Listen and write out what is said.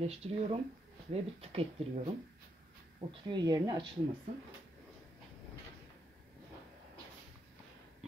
Yerleştiriyorum ve bir tık ettiriyorum. Oturuyor yerine, açılmasın.